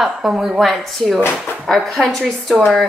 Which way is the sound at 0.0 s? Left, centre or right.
Centre.